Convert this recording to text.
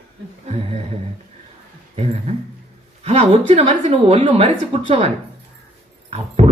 ఏమైనా అలా వచ్చిన మనిషి నువ్వు ఒళ్ళు మరిచి కూర్చోవాలి. అప్పుడు.